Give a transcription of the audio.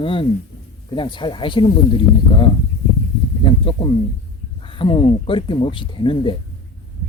그냥 잘 아시는 분들이니까 그냥 조금 아무 꺼리낌 없이 되는데.